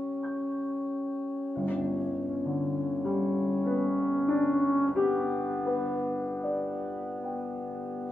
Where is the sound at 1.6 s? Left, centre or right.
Left.